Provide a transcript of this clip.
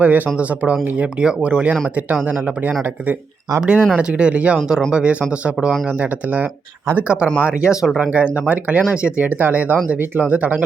ரொம்பவே சந்தோஷப்படுவாங்க. எப்படியோ ஒரு வழியாக நம்ம திட்டம் வந்து நல்லபடியாக நடக்குது அப்படின்னு நினச்சிக்கிட்டு ரியா வந்து ரொம்பவே சந்தோஷப்படுவாங்க அந்த இடத்துல. அதுக்கப்புறமா ரியா சொல்கிறாங்க, இந்த மாதிரி கல்யாண விஷயத்தை எடுத்தாலே தான் இந்த வீட்டில் வந்து தடங்கள்.